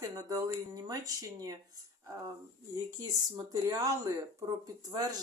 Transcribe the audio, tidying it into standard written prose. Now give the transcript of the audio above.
Надали Німеччині якісь матеріали про підтвердження.